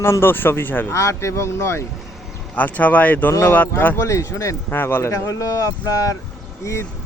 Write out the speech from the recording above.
আনন্দ উৎসব হিসাবে। 8 এবং 9। আচ্ছা ভাই, ধন্যবাদ। আমি বলি শুনেন। হ্যাঁ বলেন। এটা হলো আপনার ঈদ।